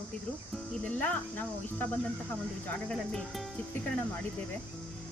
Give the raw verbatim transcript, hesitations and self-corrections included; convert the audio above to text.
ಕೊಟ್ಟಿದ್ರು. ಇಲ್ಲೆಲ್ಲ ನಾವು ಇಷ್ಟ ಬಂದಂತಹ ಒಂದು ಜಾಗಗಳಲ್ಲಿ ಚಿತ್ರೀಕರಣ ಮಾಡಿದ್ದೇವೆ.